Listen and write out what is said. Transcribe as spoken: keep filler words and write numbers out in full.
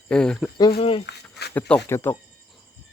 เออเอ้ยจะตกจะตก